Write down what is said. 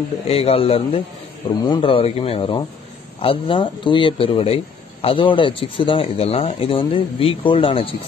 2.15 ஒரு 3.5 வரைக்குமே வரும். அதுதான் தூய பெருவிடை. அதோட சிக்ஸு தான் இதெல்லாம். இது வந்து வீக் ஓல்டான சிக்ஸ்.